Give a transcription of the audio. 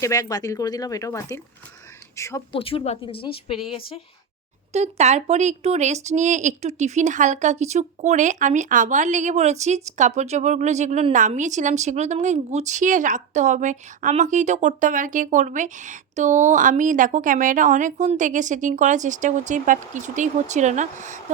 Bag বাতিল করে দিলাম, এটাও বাতিল, সব প্রচুর বাতিল জিনিস পেরিয়ে গেছে। তো তারপরে একটু রেস্ট নিয়ে একটু টিফিন হালকা কিছু করে আমি আবার লেগে পড়েছি। কাপড় চোপড়গুলো যেগুলো নামিয়েছিলাম সেগুলো তো আমাকে গুছিয়ে রাখতে হবে, আমাকেই তো করতে হবে, আর কে করবে। তো আমি দেখো ক্যামেরাটা অনেকক্ষণ থেকে সেটিং করার চেষ্টা করছি, বাট কিছুতেই হচ্ছিল না। তো।